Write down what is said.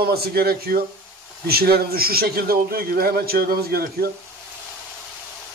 Olması gerekiyor. Bir şeylerimizi şu şekilde olduğu gibi hemen çevirmemiz gerekiyor.